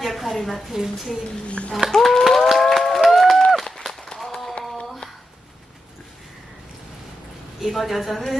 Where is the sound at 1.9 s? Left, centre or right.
Centre.